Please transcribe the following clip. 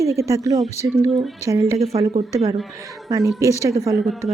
দেখে থাকলেও অবশ্যই কিন্তু চ্যানেলটাকে ফলো করতে পারো, মানে পেজটাকে ফলো করতে পারো।